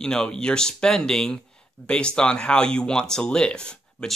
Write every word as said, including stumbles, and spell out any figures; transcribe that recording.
you know, your spending based on how you want to live. But